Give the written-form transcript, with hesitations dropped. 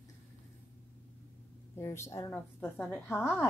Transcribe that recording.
There's, I don't know if the thunder, hi.